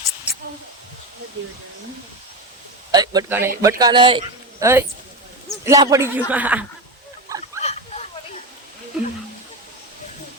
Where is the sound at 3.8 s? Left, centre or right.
Centre.